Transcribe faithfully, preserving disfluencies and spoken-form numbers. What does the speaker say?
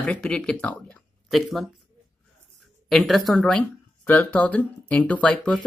Average period कितना हो गया? Six month. Interest on drawing twelve thousand into five percent.